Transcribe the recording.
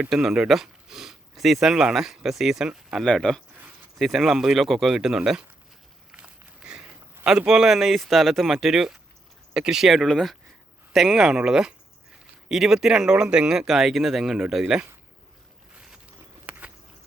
കിട്ടുന്നുണ്ട് കേട്ടോ. സീസണിലാണ്, ഇപ്പോൾ സീസൺ അല്ല കേട്ടോ, സീസണിൽ 50 കിലോ കൊക്കോ കിട്ടുന്നുണ്ട്. അതുപോലെ തന്നെ ഈ സ്ഥലത്ത് മറ്റൊരു കൃഷിയായിട്ടുള്ളത് തെങ്ങാണുള്ളത്. 22ഓളം തെങ്ങ് കായ്ക്കുന്ന തെങ്ങുണ്ട് കേട്ടോ ഇതിൽ.